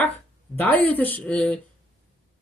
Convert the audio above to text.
Daje też.